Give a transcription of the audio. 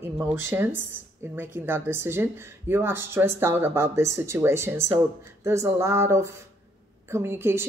Emotions in making that decision. You are stressed out about this situation. So there's a lot of communication.